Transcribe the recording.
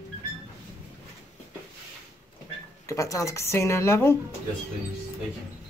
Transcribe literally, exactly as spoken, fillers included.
Go back down to casino level. Yes, please. Thank you.